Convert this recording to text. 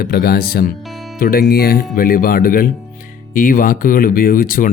പ്രകാശം തുടങ്ങിയ വെളിപാടുകൾ ഈ വാക്കുകൾ ഉപയോഗിച്ചുകൊണ്ട്.